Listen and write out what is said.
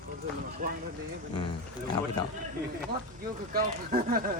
เอาพี่น้อง อยู่คือเก่า.